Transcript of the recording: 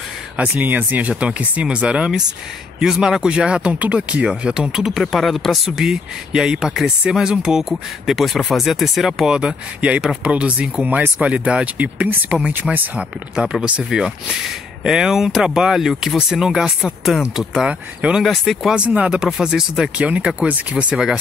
As linhazinhas já estão aqui em cima, os arames. E os maracujás já estão tudo aqui, ó. Já estão tudo preparado para subir e aí para crescer mais um pouco, depois para fazer a terceira poda e aí para produzir com mais qualidade e principalmente mais rápido, tá? Para você ver, ó. É um trabalho que você não gasta tanto, tá? Eu não gastei quase nada para fazer isso daqui. A única coisa que você vai gastar